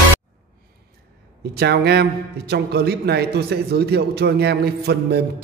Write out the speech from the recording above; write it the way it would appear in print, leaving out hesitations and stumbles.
Chào anh em, thì trong clip này tôi sẽ giới thiệu cho anh em cái phần mềm.